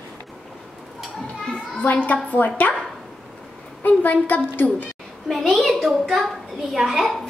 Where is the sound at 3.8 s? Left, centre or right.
Left.